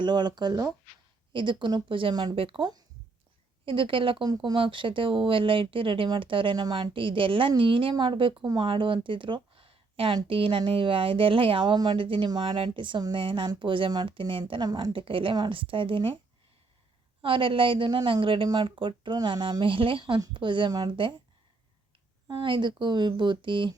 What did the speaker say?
ಒಳಕಲ್ಲು, ಇದಕ್ಕೂ ಪೂಜೆ ಮಾಡಬೇಕು. ಇದಕ್ಕೆಲ್ಲ ಕುಂಕುಮ, ಅಕ್ಷತೆ, ಹೂವೆಲ್ಲ ಇಟ್ಟು ರೆಡಿ ಮಾಡ್ತಾವ್ರೆ ನಮ್ಮ ಆಂಟಿ. ಇದೆಲ್ಲ ನೀನೇ ಮಾಡಬೇಕು ಮಾಡು ಅಂತಿದ್ರು. ಆಂಟಿ, ನಾನು ಇದೆಲ್ಲ ಯಾವಾಗ ಮಾಡಿದ್ದೀನಿ, ಮಾಡು ಆಂಟಿ ಸುಮ್ಮನೆ, ನಾನು ಪೂಜೆ ಮಾಡ್ತೀನಿ ಅಂತ ನಮ್ಮ ಆಂಟಿ ಕೈಲೇ ಮಾಡಿಸ್ತಾಯಿದ್ದೀನಿ. ಅವರೆಲ್ಲ ಇದನ್ನು ನಂಗೆ ರೆಡಿ ಮಾಡಿಕೊಟ್ರು. ನಾನು ಆಮೇಲೆ ಒಂದು ಪೂಜೆ ಮಾಡಿದೆ. ಇದಕ್ಕೂ ವಿಭೂತಿ.